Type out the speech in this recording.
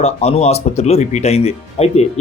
అణు ఆసుపత్రిలో రిపీట్ అయింది. అయితే